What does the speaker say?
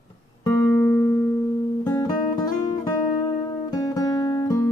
(no speech)